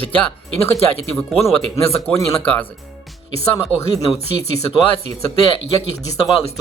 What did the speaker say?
Життя і не хочуть іти виконувати незаконні накази. І саме огидне у цій ситуації — це те, як їх діставали з.